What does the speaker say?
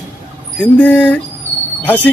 हिंदी भाषी।